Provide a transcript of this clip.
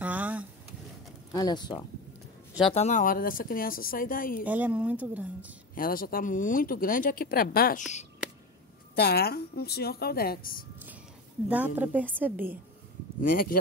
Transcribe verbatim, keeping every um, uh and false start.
Ah. Olha só. Já tá na hora dessa criança sair daí. Ela é muito grande. Ela já tá muito grande. Aqui pra baixo tá um senhor caudex. Dá pra perceber. Né? Que já